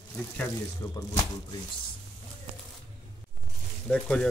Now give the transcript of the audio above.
लिखा भी है इसके ऊपर बुलबुल प्रिंट्स। देखो जी।